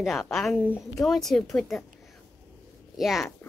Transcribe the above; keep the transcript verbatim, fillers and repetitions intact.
Up. I'm going to put the, yeah.